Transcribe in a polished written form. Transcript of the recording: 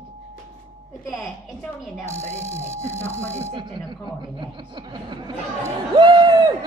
But there, it's only a number, isn't it? I'm not going to sit in a corner yet. Woo!